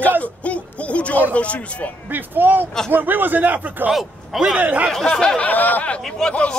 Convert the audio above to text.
Who'd you order those shoes from? Before, when we was in Africa, we didn't have to say. He bought those.